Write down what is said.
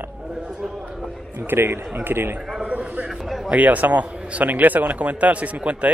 Increíble, increíble. Aquí ya pasamos zona inglesa, como les comentaba, el 650.